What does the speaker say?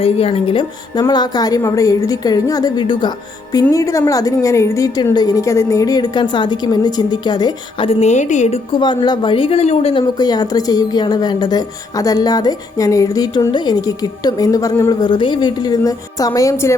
പറയുകയാണെങ്കിലും നമ്മൾ ആ കാര്യം അവിടെ എഴുതി കഴിഞ്ഞു, അത് വിടുക. പിന്നീട് നമ്മൾ അതിന് ഞാൻ എഴുതിയിട്ടുണ്ട്, എനിക്കത് നേടിയെടുക്കാൻ സാധിക്കുമെന്ന് ചിന്തിക്കാതെ അത് നേടിയെടുക്കുവാനുള്ള വഴികളിലൂടെ നമുക്ക് യാത്ര ചെയ്യുകയാണ് വേണ്ടത്. അതല്ലാതെ ഞാൻ എഴുതിയിട്ടുണ്ട്, എനിക്ക് കിട്ടും എന്ന് പറഞ്ഞ് നമ്മൾ വെറുതെ വീട്ടിലിരുന്ന് സമയം.